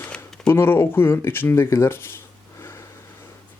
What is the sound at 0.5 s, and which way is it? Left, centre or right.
Speech, left.